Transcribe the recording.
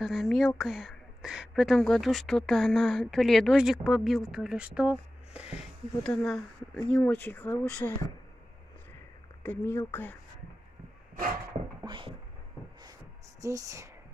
Она мелкая. В этом году что-то она, то ли дождик побил, то ли что. И вот она не очень хорошая. Как-то мелкая. Ой. Здесь.